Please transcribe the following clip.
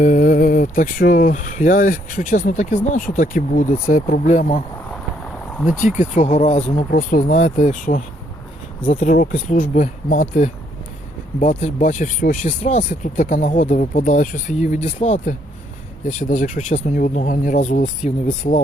Так що я, якщо чесно, так і знав, що так і буде. Це проблема не тільки цього разу, ну просто, знаєте, якщо за 3 роки служби мати бачив всього 6 разів, і тут така нагода випадає щось її відіслати. Я ще навіть, якщо чесно, ні одного ні разу листів не висилав.